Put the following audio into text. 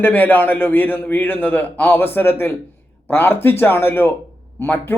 മേലാണല്ലോ വീഴുന്നത്. ആ അവസരത്തിൽ പ്രാർത്ഥിച്ചാണല്ലോ മറ്റു.